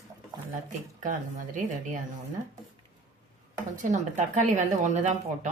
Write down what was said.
நல்லா திக்காக அந்த மாதிரி ரெடி ஆனோடனே கொஞ்சம் நம்ம தக்காளி வந்து ஒன்று தான் போட்டோம்.